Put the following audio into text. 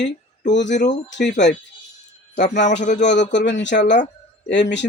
2035। তো আপনারা আমার সাথে যোগাযোগ করবেন ইনশাআল্লাহ। এই মেশিন।